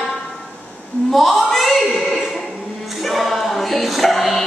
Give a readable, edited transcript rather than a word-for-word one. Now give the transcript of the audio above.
Mommy! Oh, Eugene.